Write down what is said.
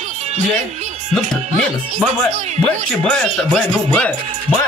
E? Nu, minus. Bă, bă, bă, ce bă asta? Bă, nu, bă, bă.